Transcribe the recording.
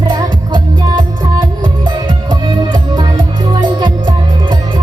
รักคนอย่างฉัน คงจะมันชวนกันชัดชัด